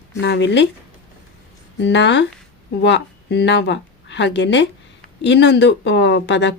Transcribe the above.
ನಾವಿಲ್ಲಿ ನ ವ ನವ, ಹಾಗೆಯೇ ಇನ್ನೊಂದು ಪದ.